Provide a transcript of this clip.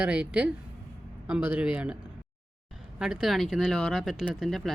Rate 50 രൂപയാണ്. അടുത്ത് കാണിക്കുന്ന ലോറ പെറ്റലത്തിന്റെ.